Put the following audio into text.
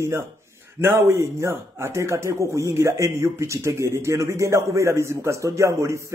Naawe yenna ateekateeka okuyingira NUP, kitegeere nti eno bigenda kubeera bizibu kasita ojja ng'oli.